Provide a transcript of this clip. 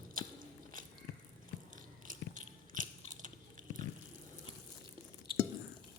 (no speech)